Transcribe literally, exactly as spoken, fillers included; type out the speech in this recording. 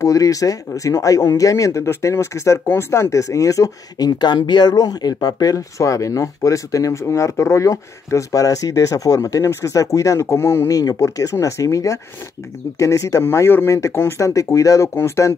pudrirse si no hay hongueamiento. Entonces tenemos que estar constantes en eso, en cambiarlo el papel suave, ¿no? Por eso tenemos un harto rollo. Entonces para así, de esa forma, tenemos que estar cuidando como un niño, porque es una semilla que necesita mayormente constante cuidado, constante.